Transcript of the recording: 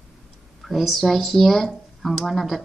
Place right here on one of the